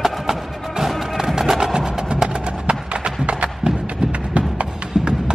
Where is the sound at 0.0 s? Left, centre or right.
Centre.